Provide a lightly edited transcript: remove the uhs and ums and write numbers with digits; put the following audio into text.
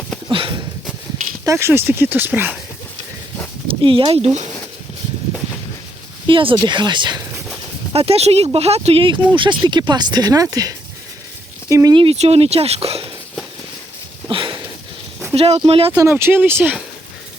О, так що ось такі то справи. І я йду. І я задихалася. А те, що їх багато, я їх можу ще стільки пасти гнати. І мені від цього не тяжко. О, вже от малята навчилися.